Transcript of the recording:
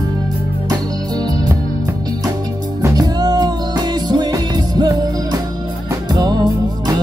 Girl is whisper.